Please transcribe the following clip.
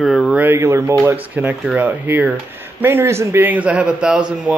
A regular Molex connector out here. Main reason being is I have a 1000 watt.